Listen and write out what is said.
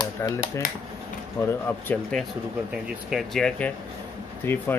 हटा लेते हैं और अब चलते हैं, शुरू करते हैं। जिसका जैक है 3.